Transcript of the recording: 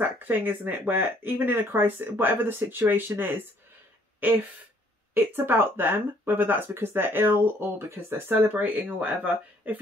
That thing, isn't it, where even in a crisis, whatever the situation is, if it's about them, whether that's because they're ill or because they're celebrating or whatever, if